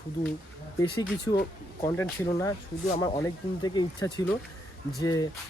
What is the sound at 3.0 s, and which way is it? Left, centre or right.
Speech, centre.